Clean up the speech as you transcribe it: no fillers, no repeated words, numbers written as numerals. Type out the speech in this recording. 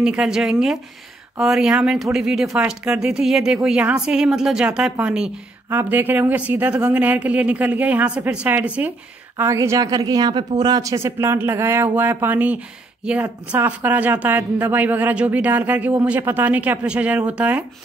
निकल जाएंगे। और यहाँ मैंने थोड़ी वीडियो फास्ट कर दी थी। ये देखो यहाँ से ही मतलब जाता है पानी, आप देख रहे होंगे सीधा तो गंगनहर के लिए निकल गया। यहाँ से फिर साइड से आगे जा करके यहाँ पे पूरा अच्छे से प्लांट लगाया हुआ है, पानी ये साफ करा जाता है, दवाई वगैरह जो भी डाल करके, वो मुझे पता नहीं क्या प्रोसीजर होता है।